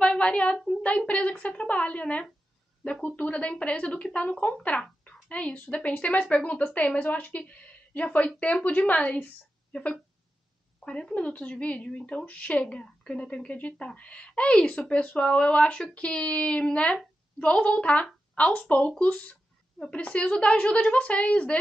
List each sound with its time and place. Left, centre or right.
0.0 s speech: centre
10.8 s a woman's voice: centre